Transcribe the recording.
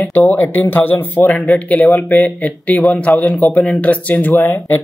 तो 18,400 के लेवल पे 81,000 का open interest change हुआ है।